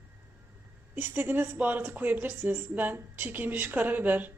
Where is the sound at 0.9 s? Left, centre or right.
Right.